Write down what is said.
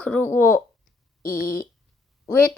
그리고 이 위에.